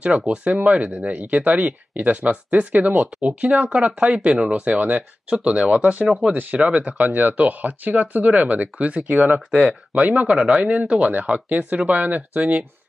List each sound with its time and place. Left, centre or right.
0.0 s speech: right
4.1 s speech: centre
4.5 s speech: right
6.0 s speech: centre
6.3 s speech: right